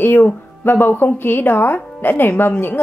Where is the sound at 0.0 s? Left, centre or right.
Left.